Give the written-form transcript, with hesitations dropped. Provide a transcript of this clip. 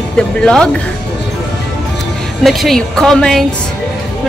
The blog. Make sure you comment.